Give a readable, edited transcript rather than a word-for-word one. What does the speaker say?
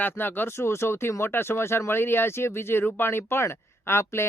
પ્રાર્થના કરશું. સૌથી મોટા સમાચાર મળી રહ્યા છે. વિજય રૂપાણી પણ આ પ્લેન.